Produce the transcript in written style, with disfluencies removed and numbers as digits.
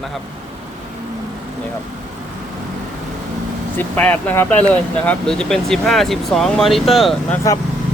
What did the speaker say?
นะครับ นี่ครับ 18 นะครับได้เลยนะครับ หรือจะเป็น 15 12 มอนิเตอร์นะครับ